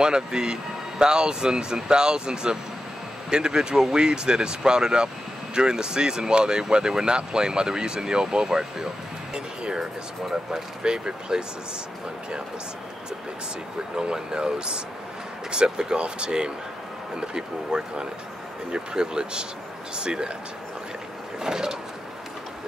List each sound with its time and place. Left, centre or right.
0.0 s speech: centre
13.9 s speech: centre
21.4 s a sound: centre